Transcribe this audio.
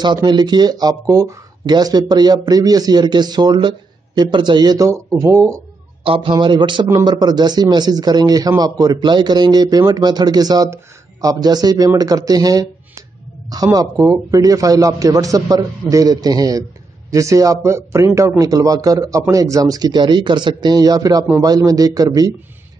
साथ में लिखिए। आपको गैस पेपर या प्रीवियस ईयर के सोल्ड पेपर चाहिए तो वो आप हमारे व्हाट्सएप नंबर पर जैसे ही मैसेज करेंगे हम आपको रिप्लाई करेंगे पेमेंट मेथड के साथ। आप जैसे ही पेमेंट करते हैं हम आपको PDF file आपके व्हाट्सएप पर दे देते हैं, जिसे आप प्रिंट आउट निकलवा कर अपने एग्जाम्स की तैयारी कर सकते हैं या फिर आप मोबाइल में देखकर भी।